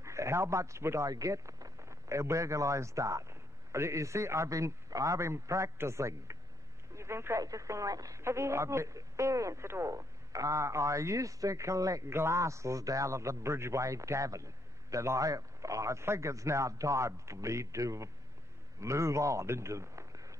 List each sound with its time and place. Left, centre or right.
0.0 s speech: right
7.4 s speech: right
8.2 s speech: right
12.1 s a man's voice: right